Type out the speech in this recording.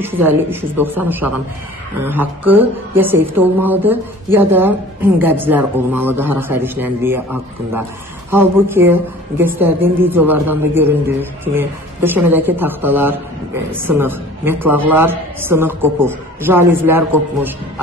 350-390 uşağın haqqı ya seyfdə olmalıdır, ya da qəbzlər olmalıdır hara xərcləndiyi haqqında. Halbuki göstərdiyim videolardan da göründüyü kimi döşəmədəki taxtalar sınıq, metlaqlar sınıq, qopuq, jalüzlər qopmuş.